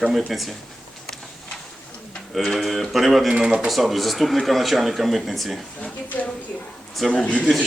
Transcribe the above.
Митниці. Переведено на посаду заступника начальника митниці. Які це роки? Це був 2000.